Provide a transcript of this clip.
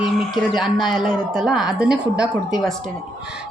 ಮಿಕ್ಕಿರೋದು ಅನ್ನ ಎಲ್ಲ ಇರುತ್ತಲ್ಲ, ಅದನ್ನೇ ಫುಡ್ಡಾಗಿ ಕೊಡ್ತೀವಿ ಅಷ್ಟೇ.